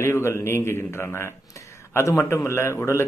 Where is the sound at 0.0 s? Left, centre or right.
Left.